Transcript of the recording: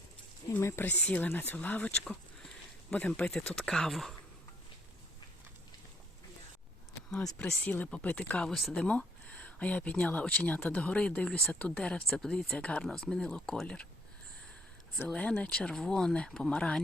І ми присіли на цю лавочку, будемо пити тут каву. Ну, ось присіли попити каву, сидимо, а я підняла оченята догори і дивлюся, тут деревце, подивіться, як гарно змінило колір. Зелене, червоне, помаранчеве.